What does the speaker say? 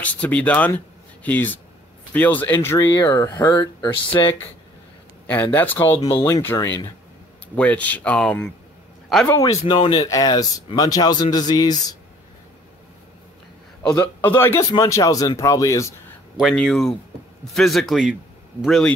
To be done. He feels injury or hurt or sick, and that's called malingering, which I've always known it as Munchausen disease. Although I guess Munchausen probably is when you physically really